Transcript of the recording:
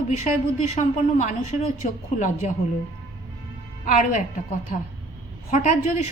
বিষয় বুদ্ধি সম্পন্ন মানুষেরও চক্ষু লজ্জা হলো। আরও একটা কথা, হঠাৎ যদি